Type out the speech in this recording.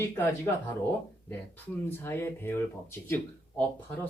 여기까지가 바로 품사의 배열 법칙, 즉 어파로.